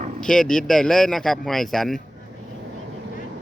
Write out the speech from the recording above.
เครดิตได้เลยนะครับห้อยสัน